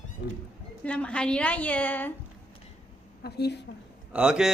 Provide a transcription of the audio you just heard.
Selamat Hari Raya. Afifah. Okey.